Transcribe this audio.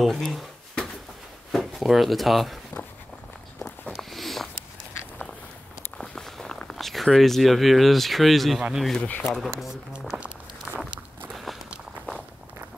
We're at the top. It's crazy up here. This is crazy. I need to get a shot of that water tower.